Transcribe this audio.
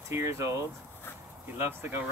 2 years old. He loves to go.